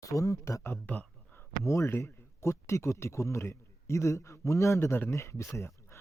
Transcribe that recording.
ಸ್ವಂತ ಅಬ್ಬ ಮೋಲ್ಡೆ ಕೊತ್ತಿ ಕೊತ್ತಿ ಕೊನ್ನುರೆ. ಇದು ಮುഞ്ഞാണ്ട് നടന്നെ ವಿಷಯ.